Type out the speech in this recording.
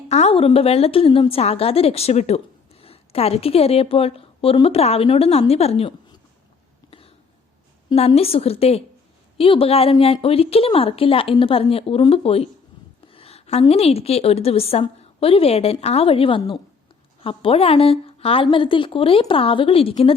ആ ഉറുമ്പ് വെള്ളത്തിൽ നിന്നും ചാകാതെ രക്ഷപ്പെട്ടു. കരയ്ക്ക് കയറിയപ്പോൾ ഉറുമ്പ് പ്രാവിനോട് നന്ദി പറഞ്ഞു. നന്ദി സുഹൃത്തേ, ഈ ഉപകാരം ഞാൻ ഒരിക്കലും മറക്കില്ല എന്ന് പറഞ്ഞ് ഉറുമ്പ് പോയി. അങ്ങനെ ഇരിക്കെ ഒരു ദിവസം ഒരു വേടൻ ആ വഴി വന്നു. അപ്പോഴാണ് ആൽമരത്തിൽ കുറേ പ്രാവുകൾ ഇരിക്കുന്നത്.